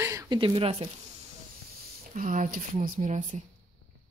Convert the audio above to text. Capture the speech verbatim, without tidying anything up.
Uite, miroase. Ah, ce frumos miroase.